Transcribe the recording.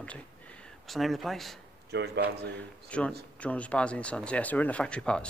To. What's the name of the place? George Barnsley. George Barnsley and Sons. Yeah, so we're in the factory part.